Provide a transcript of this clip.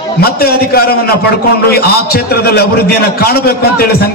ಮತ್ತೆ ಅಧಿಕಾರವನ್ನ ಪಡ್ಕೊಂಡು ಆ ಕ್ಷೇತ್ರದಲ್ಲಿ ಅಭಿವೃದ್ಧಿಯನ್ನ ಕಾಣಬೇಕು ಅಂತೇಳಿ.